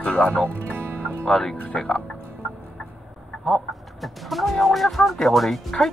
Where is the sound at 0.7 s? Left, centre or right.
Right.